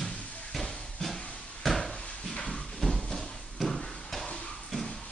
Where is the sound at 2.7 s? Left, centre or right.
Centre.